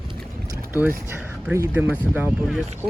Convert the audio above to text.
Тобто приїдемо сюди обов'язково.